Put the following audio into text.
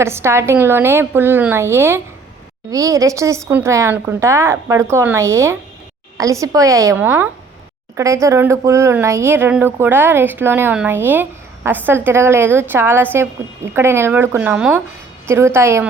ఇక్కడ స్టార్టింగ్ లోనే పులులు ఉన్నాయి. ఇవి రెస్ట్ తీసుకుంటున్నాయి అనుకుంటా, పడుకో ఉన్నాయి, అలసిపోయాయేమో. ఇక్కడైతే రెండు పులులు ఉన్నాయి, రెండు కూడా రెస్ట్ లోనే ఉన్నాయి. అస్సలు తిరగలేదు. చాలాసేపు ఇక్కడే నిలబడుకున్నాము, తిరుగుతాయేమో.